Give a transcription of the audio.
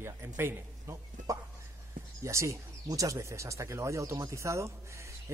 Empeine, ¿no? ¡Pa! Y así, muchas veces, hasta que lo haya automatizado.